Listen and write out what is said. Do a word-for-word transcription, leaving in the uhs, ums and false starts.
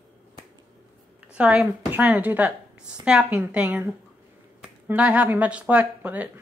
Sorry, I'm trying to do that snapping thing and I'm not having much luck with it.